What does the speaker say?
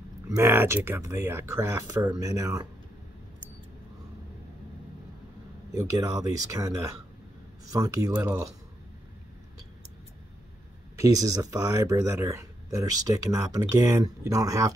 Magic of the Craftfur Minnow. You'll get all these kind of funky little pieces of fiber that are sticking up. And again, you don't have